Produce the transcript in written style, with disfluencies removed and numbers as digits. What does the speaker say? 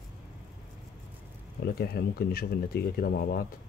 ولكن إحنا ممكن نشوف النتيجة كده مع بعض.